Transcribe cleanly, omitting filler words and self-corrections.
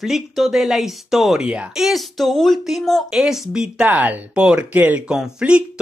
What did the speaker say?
De la historia. Esto último es vital, porque el conflicto